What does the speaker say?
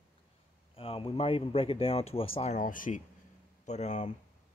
We might even break it down to a sign-off sheet. But